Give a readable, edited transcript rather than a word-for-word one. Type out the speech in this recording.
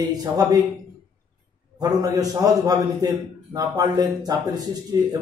এই স্বাভাবিক ঘটনাকে সহজভাবে নিতে না পারলে চাপের সৃষ্টি।